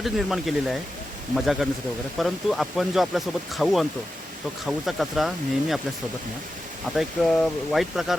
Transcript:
निर्माण केलेलं आहे मजा करण्यासाठी वगैरे, परंतु आपण जो आपल्यासोबत खाऊ आणतो तो खाऊचा कचरा नेहमी आपल्यासोबत न्या. आता एक वाईट प्रकार.